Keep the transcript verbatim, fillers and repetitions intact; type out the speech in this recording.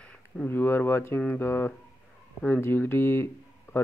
You are watching the jewelry.